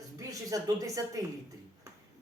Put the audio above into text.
Збільшився до 10 літрів.